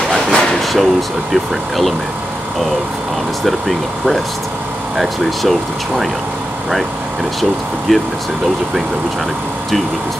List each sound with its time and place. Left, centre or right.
0.1 s a sound: centre
1.3 s speech: centre
3.4 s speech: centre
7.9 s speech: centre